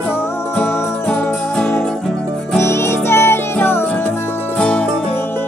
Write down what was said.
Poor or deserted or lonely.